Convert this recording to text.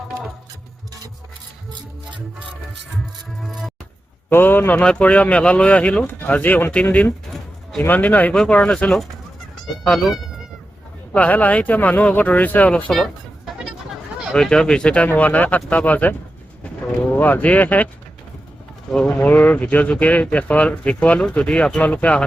তো ননাইপৰীয়া মেলালৈ আহিলোঁ। আজি অন্তিম দিন, ইমান দিন আহিবই পৰা নাছিলোঁ। চালোঁ, লাহে লাহে এতিয়া মানুহ হ'ব ধৰিছে অলপ চলপ। আৰু এতিয়া বেছি টাইম হোৱা নাই, 7টা বাজে। তো আজিয়ে শেষ। তো মোৰ ভিডিঅ' যোগে দেখুৱালোঁ। যদি আপোনালোকে অহা।